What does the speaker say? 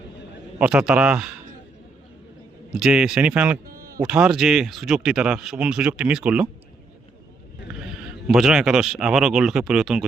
অর্থাৎ তারা যে সেমিফাইনাল ওঠার যে সুযোগটি, তারা সুবর্ণ সুযোগটি মিস করলো। বজরং একাদশ আবারও গোলরক্ষক পরিবর্তন।